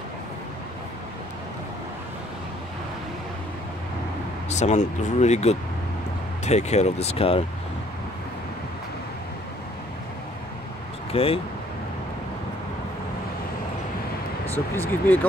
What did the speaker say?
Someone really good take care of this car. Okay. So please give me a call.